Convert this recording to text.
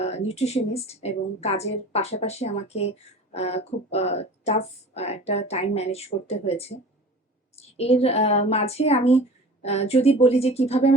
Nutritionist এবং কাজের পাশাপাশি আমাকে খুব টাফ একটা টাইম ম্যানেজ করতে হয়েছে। এর মাঝে আমি যদি বলি যে কিভাবে আমি